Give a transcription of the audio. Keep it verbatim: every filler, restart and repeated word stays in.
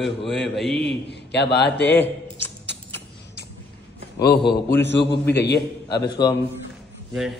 ओए भाई क्या बात है, ओहो पूरी सूख वूख भी गई है। अब इसको हम जो है।